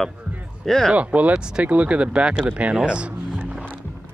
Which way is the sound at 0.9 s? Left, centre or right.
Right.